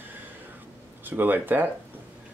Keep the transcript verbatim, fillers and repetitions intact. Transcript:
So go like that.